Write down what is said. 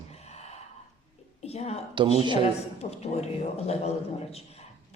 Я ще Тому що раз повторюю, Олег Володимирович.